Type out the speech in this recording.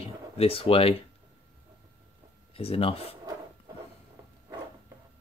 This way is enough.